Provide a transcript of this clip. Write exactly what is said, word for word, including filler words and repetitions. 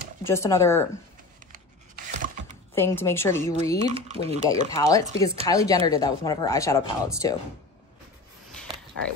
Just another thing to make sure that you read when you get your palettes, because Kylie Jenner did that with one of her eyeshadow palettes too. All right.